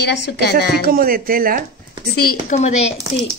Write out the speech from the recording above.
Ir a su canal. Es así como de tela. Sí, como de... Sí.